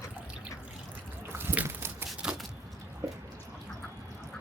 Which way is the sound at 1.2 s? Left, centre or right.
Right.